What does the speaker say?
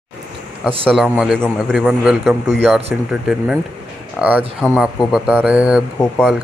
अस्सलाम वालेकुम everyone, welcome to Yards Entertainment. आज हम आपको बता रहे हैं भोपाल।